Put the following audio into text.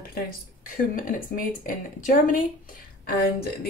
Pronounced Kumm, and it's made in Germany, and the